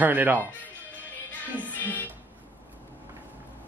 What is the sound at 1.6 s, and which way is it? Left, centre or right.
Music, left.